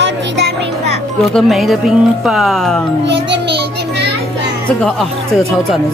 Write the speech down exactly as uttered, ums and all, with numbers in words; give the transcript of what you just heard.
鸡蛋冰棒，有的没的冰棒，有的没的冰棒。这个啊，这个超赞的。